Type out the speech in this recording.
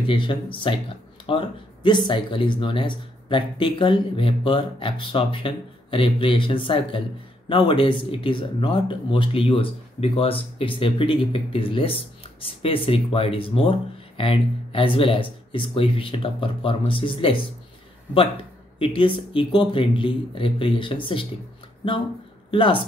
Refrigeration cycle, or this cycle is known as practical vapor absorption refrigeration cycle. Nowadays it is not mostly used because its refrigeration effect is less, space required is more, and as well as its coefficient of performance is less. But it is eco-friendly refrigeration system. Now last.